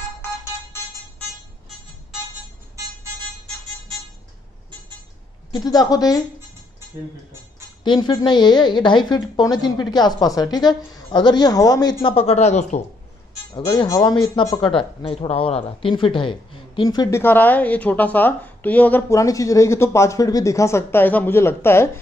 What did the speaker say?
किती दाखवते? 3 फीट नहीं है ये 2.5 फीट 2.75 फीट के आसपास है, ठीक है। अगर ये हवा में इतना पकड़ रहा है दोस्तों, अगर ये हवा में इतना पकड़ रहा है, नहीं थोड़ा और आ रहा है, 3 फीट है, 3 फीट दिखा रहा है ये छोटा सा, तो ये अगर पुरानी चीज़ रहेगी तो 5 फीट भी दिखा सकता है, ऐसा मुझे लगता है।